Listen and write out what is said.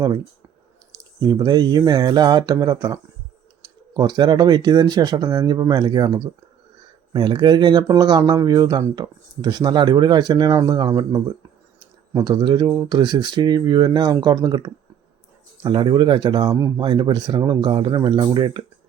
തുടങ്ങി. ഇനിയിപ്പോൾ ഈ മേലെ ആ അറ്റം വരെ എത്തണം. കുറച്ച് നേരം അവിടെ വെയിറ്റ് ചെയ്തതിന് ശേഷമാണ് ഞാൻ ഇനിയിപ്പോൾ മേലേക്ക് കയറുന്നത്. മേലെ കയറി കഴിഞ്ഞപ്പോഴുള്ള കാണുന്ന വ്യൂ ഇതാണ് കേട്ടോ. അത്യാവശ്യം നല്ല അടിപൊളി കാഴ്ച തന്നെയാണ് അവിടെ നിന്ന് കാണാൻ പറ്റുന്നത്. മൊത്തത്തിലൊരു 360 വ്യൂ തന്നെ നമുക്ക് അവിടെ നിന്ന് കിട്ടും. നല്ല അടിപൊളി കാഴ്ച, ഡാമും അതിന്റെ പരിസരങ്ങളും ഗാർഡനും എല്ലാം കൂടിയായിട്ട്.